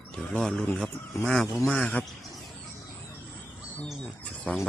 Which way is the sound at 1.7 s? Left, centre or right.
Centre.